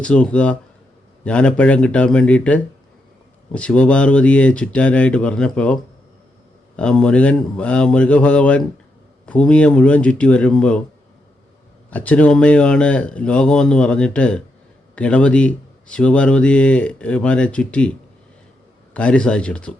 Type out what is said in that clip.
നോക്കുക, ജ്ഞാനപ്പഴം കിട്ടാൻ വേണ്ടിയിട്ട് ശിവപാർവതിയെ ചുറ്റാനായിട്ട് പറഞ്ഞപ്പോൾ ആ മുരുക ഭഗവാൻ ഭൂമിയെ മുഴുവൻ ചുറ്റി വരുമ്പോൾ അച്ഛനും അമ്മയുമാണ് ലോകമെന്ന് പറഞ്ഞിട്ട് ഗണപതി ശിവപാർവതിമാരെ ചുറ്റി കാര്യം സാധിച്ചെടുത്തു.